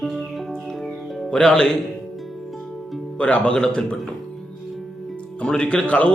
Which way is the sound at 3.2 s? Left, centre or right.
Left.